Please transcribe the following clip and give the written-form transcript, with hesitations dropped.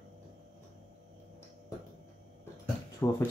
Thua.